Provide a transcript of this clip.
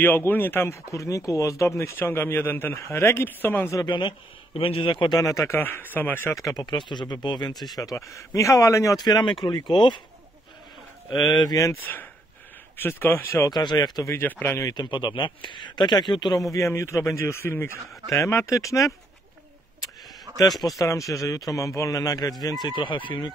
I ogólnie tam w kurniku ozdobnych ściągam jeden ten regips, co mam zrobiony. I będzie zakładana taka sama siatka po prostu, żeby było więcej światła. Michał, ale nie otwieramy królików, więc wszystko się okaże, jak to wyjdzie w praniu i tym podobne. Tak jak jutro mówiłem, jutro będzie już filmik tematyczny. Też postaram się, że jutro mam wolne, nagrać więcej trochę filmików.